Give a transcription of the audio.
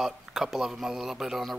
A couple of them a little bit on the